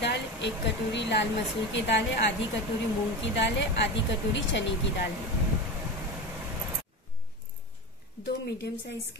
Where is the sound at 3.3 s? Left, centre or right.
Left.